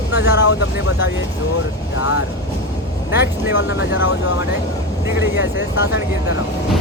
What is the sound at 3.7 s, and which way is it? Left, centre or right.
Speech, left.